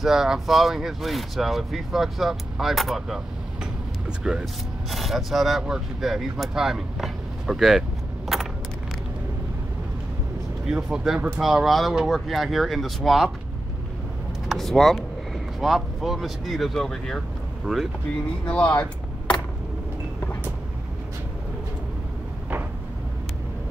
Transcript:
I'm following his lead, so if he fucks up, I fuck up. That's great. That's how that works with Dad. He's my timing. Okay. It's beautiful Denver, Colorado. We're working out here in the swamp. The swamp? Swamp full of mosquitoes over here. Really? Being eaten alive.